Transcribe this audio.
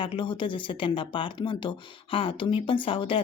लागलं होतं. जसं त्यांना पार्थ म्हणतो, हां, तुम्ही पण सावध राहा.